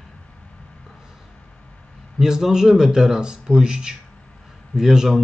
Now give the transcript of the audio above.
Nie zdążymy teraz pójść wieżą.